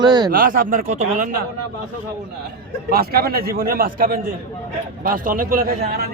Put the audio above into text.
Last আপনার কত বলেন না? বাস খাবেন না জীবনে, মাছ খাবেন যে বাস তো অনেকগুলো খাইছে।